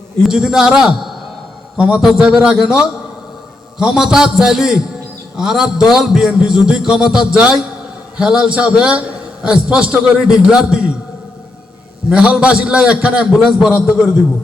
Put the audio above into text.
যেদিন আঁরা ক্ষমতাত যাইবার আগে ন, ক্ষমতাত যাইলে আঁরার দল বিএনপি যদি ক্ষমতাত যায়, হেলাল সাবে স্পষ্ট গরি ডিক্লার দি মেহলবাসীর লাই একখান অ্যাম্বুলেন্স বরাদ্দ গরি দিবো।